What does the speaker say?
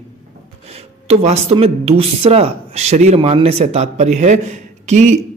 तो वास्तव में दूसरा शरीर मानने से तात्पर्य है कि